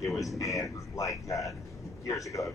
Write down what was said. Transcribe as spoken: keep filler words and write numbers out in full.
It was, and like uh, years ago.